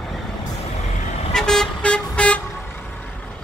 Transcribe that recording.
(no speech)